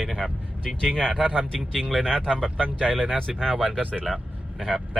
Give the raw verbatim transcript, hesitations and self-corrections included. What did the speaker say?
นะครับ จริงๆอ่ะถ้าทำจริง ๆ เลยนะทำแบบตั้งใจเลยนะ สิบห้า วันก็เสร็จแล้วนะครับ